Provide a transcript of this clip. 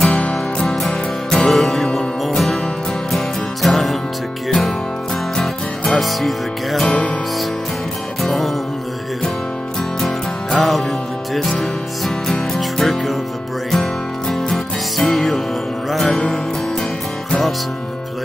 Early one morning, with time to kill, I see the gallows up on the hill. And out in the distance, a trick of the brain, I see a lone rider crossing the plain.